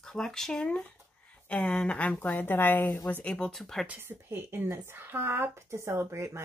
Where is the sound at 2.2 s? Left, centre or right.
Left.